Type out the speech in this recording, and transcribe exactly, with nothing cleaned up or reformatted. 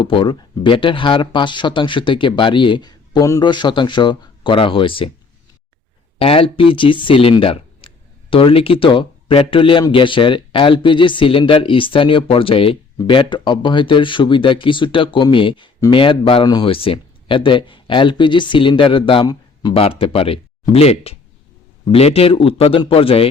উপর ভ্যাটের হার পাঁচ শতাংশ থেকে বাড়িয়ে পনেরো শতাংশ করা হয়েছে। এলপিজি সিলিন্ডার, তরলীকৃত পেট্রোলিয়াম গ্যাসের এলপিজি সিলিন্ডার স্থানীয় পর্যায়ে ভ্যাট অব্যাহতির সুবিধা কিছুটা কমিয়ে মেয়াদ বাড়ানো হয়েছে। এতে এলপিজি সিলিন্ডারের দাম বাড়তে পারে। ব্লেড ব্লেডের উৎপাদন পর্যায়ে।